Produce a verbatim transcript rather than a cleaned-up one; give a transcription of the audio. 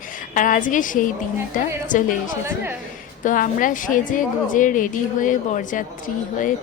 আর আজকে সেই দিনটা চলে এসেছে। তো আমরা সেজে গুজে রেডি হয়ে বরযাত্রী হয়ে।